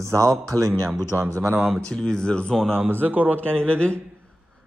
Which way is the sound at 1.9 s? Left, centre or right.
Centre.